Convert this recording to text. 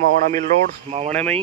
मावाना mill road, मावाना में ही।